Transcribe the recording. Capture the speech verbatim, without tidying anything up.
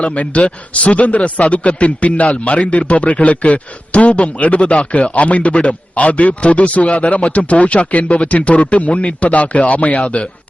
என்ற சுதந்திர சதுக்கத்தின் பின்னால் மறைந்திருப்பவர்களுக்கு தூபம் இடுவதாக அமைந்துவிடும். அது பொது சுகாதாரம் மற்றும் போஷாக் என்பவற்றின் பொருட்டு முன்னிற்பதாக அமையாது.